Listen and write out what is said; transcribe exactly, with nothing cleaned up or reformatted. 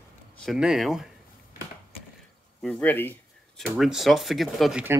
So now we're ready to rinse off. Forgive the dodgy camera.